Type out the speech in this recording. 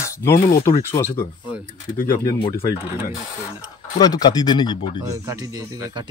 Normal auto rickshaw ase to? Hoi. Etu ki apni khan modify kure na? Modify kure na. Pura etu kati de naki body? Hoi, kati de, etu kati.